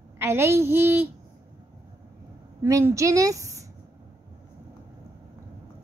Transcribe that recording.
عليه من جنس.